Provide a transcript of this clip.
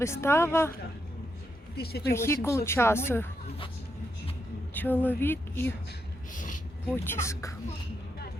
Вистава "Вехікул часу. Чоловік і Почіск".